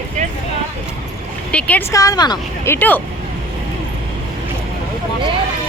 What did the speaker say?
Tickets కాదు, మనం ఇటు.